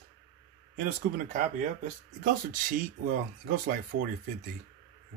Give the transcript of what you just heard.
End up scooping a copy up. It goes for cheap. Well, it goes for like 40 or 50.